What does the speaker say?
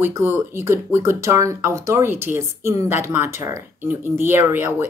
We could turn authorities in that matter, in the area.